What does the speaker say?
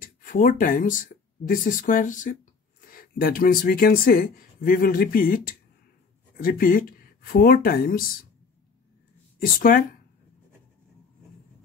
4 times this square shape. That means we can say we will repeat 4 times square.